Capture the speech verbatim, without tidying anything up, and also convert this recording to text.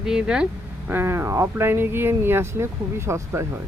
দিয়ে দেয়। অফলাইনে গিয়ে নিয়ে আসলে খুবই সস্তায় হয়।